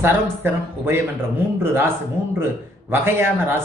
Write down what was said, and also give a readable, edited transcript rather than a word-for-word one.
சரம், ஸ்திரம், உபயம் என்ற மூன்று வகையான ராசி.